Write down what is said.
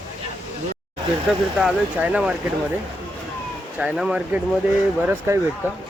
फिरता फिरता आलो चायना मार्केटमध्ये. चायना मार्केटमध्ये बरंच काही भेटतं.